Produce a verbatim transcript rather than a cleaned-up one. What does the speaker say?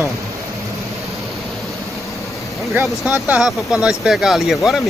Vamos já buscar uma tarrafa para nós pegar ali agora mesmo.